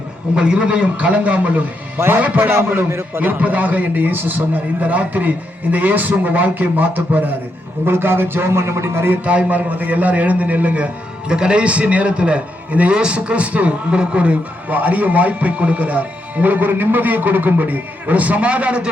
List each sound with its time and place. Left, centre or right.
0.3 s a man's voice: centre
2.0 s a man's voice: right
3.2 s a man's voice: right
7.9 s a man's voice: right
9.2 s a man's voice: right